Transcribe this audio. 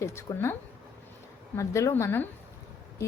తెచ్చుకున్నాం. మధ్యలో మనం ఈ